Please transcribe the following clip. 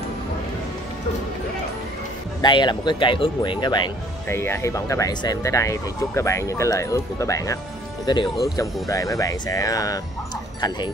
Đây là một cái cây ước nguyện các bạn. Thì hy vọng các bạn xem tới đây thì chúc các bạn những cái lời ước của các bạn á, những cái điều ước trong cuộc đời mấy bạn sẽ thành hiện.